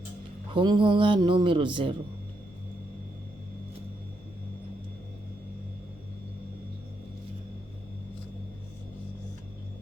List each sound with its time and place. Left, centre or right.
0.5 s speech: centre